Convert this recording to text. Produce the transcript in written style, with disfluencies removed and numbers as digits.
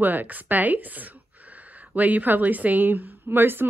Workspace, where you probably see most of